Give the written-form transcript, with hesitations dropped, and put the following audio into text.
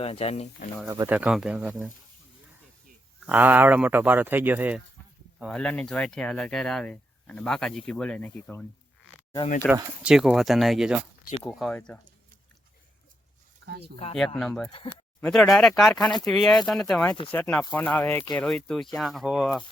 જાની અને ઓલા બધા ઘઉં ભેગા કરે. આ આવડો મોટો બારો થઈ ગયો છે. હવે હલરની જ વાઈટ છે, હલર ક્યારે આવે અને બાકા જીકી બોલે નાખી ઘઉંની. જો મિત્રો, ચીકુ હોતા આવી ગયો. જો ચીકુ ખાવાય તો એક નંબર. મિત્રો, ડાયરેક્ટ કારખાનેથી વી આવ્યો હતો ને તો વાંથી શેઠના ફોન આવે કે રોહિત, તું ક્યાં હો?